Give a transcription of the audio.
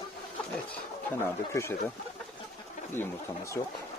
Evet, kenarda köşede bir yumurtamız yok.